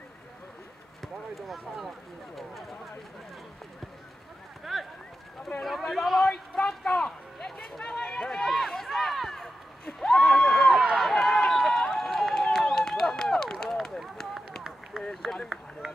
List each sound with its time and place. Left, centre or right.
1.0 s speech: centre
4.7 s clip-clop: centre
5.6 s speech: centre
6.2 s a sound: centre
7.8 s chatter: centre
8.5 s a sound: centre
11.0 s run: centre
14.9 s run: centre